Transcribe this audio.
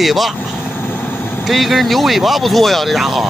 尾巴，这一根牛尾巴不错呀，这家伙。